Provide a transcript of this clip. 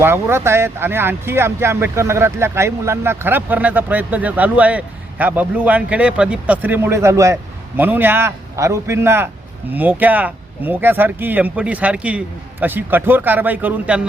वावरत आहेत आणि आणखी आमच्या आंबेडकर नगरातल्या काही मुलांना खराब करण्याचा प्रयत्न जे चालू आहे, ह्या बबलू वानखेडे, प्रदीप तसरेमुळे चालू आहे. म्हणून ह्या आरोपींना मोक्यासारखी, MPDसारखी अशी कठोर कारवाई करून त्यांना.